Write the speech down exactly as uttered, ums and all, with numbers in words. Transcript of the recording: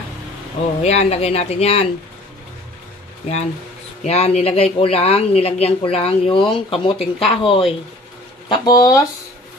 Oh, yan, lagay natin yan. Yan. Yan, nilagay ko lang, nilagyan ko lang yung kamuting kahoy. Tapos,